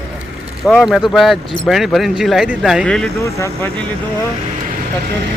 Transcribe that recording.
તો મેં તો ભાઈ બહેણી ભરીને જી લાવી દીધા. એ લીધું, શાકભાજી લીધું હો, કચોરી.